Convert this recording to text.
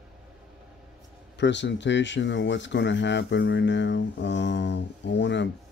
Presentation of what's going to happen right now. I want to